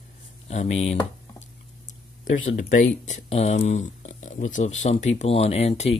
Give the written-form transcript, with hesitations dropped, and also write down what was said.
I mean, there's a debate with some people on antique.